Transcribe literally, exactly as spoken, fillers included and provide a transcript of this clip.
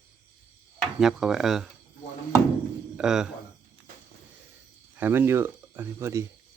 ยับเข้าไปเออ เออ ให้มันอยู่อันนี้พอดี